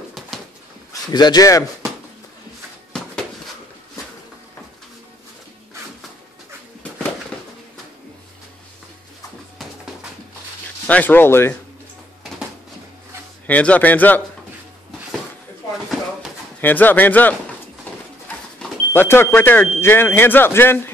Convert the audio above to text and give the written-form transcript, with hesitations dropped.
Use that jab. Nice roll, Lydia. Hands up, hands up. Hands up, hands up. Left hook right there, Jen. Hands up, Jen.